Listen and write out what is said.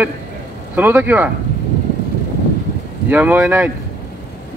その時はやむを得ない。